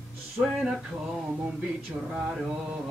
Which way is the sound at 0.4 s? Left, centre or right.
Centre.